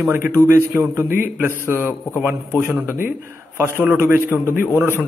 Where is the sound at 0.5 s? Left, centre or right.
Right.